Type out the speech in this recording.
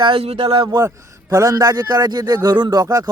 त्यावेळेस बी त्याला फलंदाजी करायची ते घरून ढोकळा.